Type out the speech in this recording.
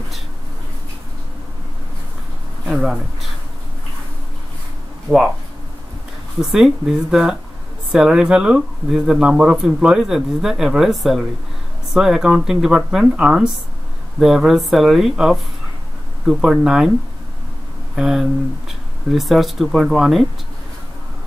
And run it. Wow, you see, this is the salary value, this is the number of employees, and this is the average salary. So accounting department earns the average salary of 2.9 and research 2.18.